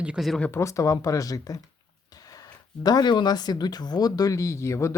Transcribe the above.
Козіроги, просто вам пережити. Далі у нас ідуть водолії.